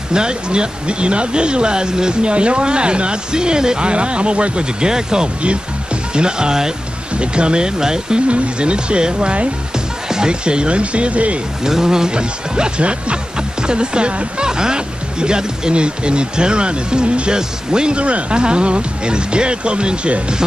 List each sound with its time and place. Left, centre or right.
0.1 s speech: right
11.6 s speech: centre